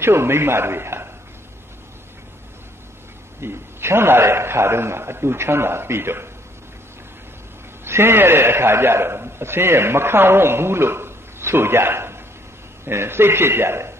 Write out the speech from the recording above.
ချို့မိန်းမတွေဟာ ဒီချမ်းသာတဲ့အခါတုန်းကအတူချမ်းသာပြီးတော့ ဆင်းရဲတဲ့အခါကျတော့ အဆင်းရဲမခံဝံ့ဘူးလို့ဆိုကြတယ်၊ စိတ်ဖြစ်ကြတယ်။